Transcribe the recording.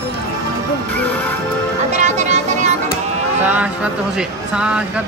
当たれ当たれ当たれ当たれ。さあ光ってほしい。さあ光っ